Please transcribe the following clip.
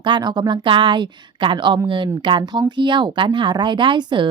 การออกกำลังกาย การออมเงิน การท่องเที่ยว การหารายได้เสริม